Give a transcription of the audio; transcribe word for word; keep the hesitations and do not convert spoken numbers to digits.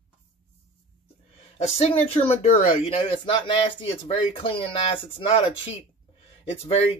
A signature Maduro, you know, it's not nasty. It's very clean and nice. It's not a cheap, it's very